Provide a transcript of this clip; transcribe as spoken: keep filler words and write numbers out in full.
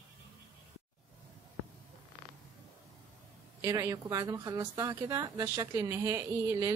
إيه رأيكم بعد ما خلصتها كده؟ ده الشكل النهائي.